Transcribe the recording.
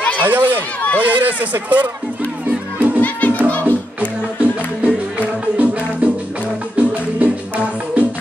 Allá voy a ir a ese sector.